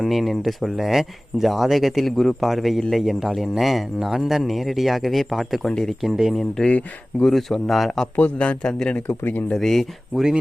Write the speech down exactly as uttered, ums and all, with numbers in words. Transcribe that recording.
சொன்னேன் என்று சொல்ல, ஜாதகத்தில் குரு பார்வை இல்லை என்றால் என்ன, நான் தான் நேரடியாகவே பார்த்து கொண்டிருக்கின்றேன் என்று குரு சொன்னார். அப்போதுதான் சந்திரனுக்கு புரிகின்றது, குருவின்.